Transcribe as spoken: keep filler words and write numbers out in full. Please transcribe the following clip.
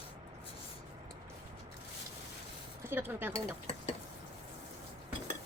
가시로 그냥 가본다.